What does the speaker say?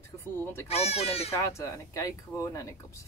Het gevoel, want ik hou hem gewoon in de gaten en ik kijk gewoon en ik observeer.